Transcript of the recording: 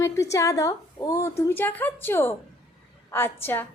একটু চা দাও। ও তুমি চা খাচ্ছ? আচ্ছা।